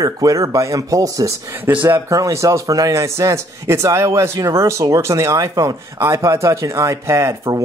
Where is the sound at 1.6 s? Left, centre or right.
Right.